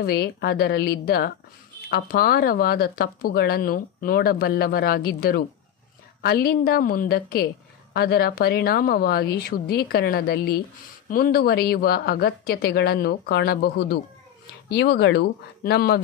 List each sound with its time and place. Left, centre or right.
0.0 s speech: left